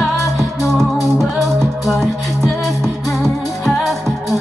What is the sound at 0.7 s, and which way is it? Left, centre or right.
Music, centre.